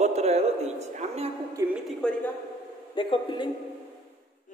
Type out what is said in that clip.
ଅବତ୍ରୟ ଦେଇଛି। ଆମେ ଆକୁ କେମିତି କରିବା ଦେଖ ପିଲେ।